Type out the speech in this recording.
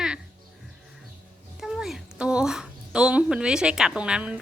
ทำไมโตตรงมันไม่ใช่กัดตรงนั้นมัน